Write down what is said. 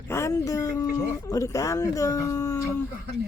깜둥, 우리 깜둥.